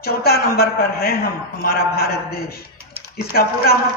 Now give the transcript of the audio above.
चौथा नंबर पर है हम, हमारा भारत देश। इसका पूरा।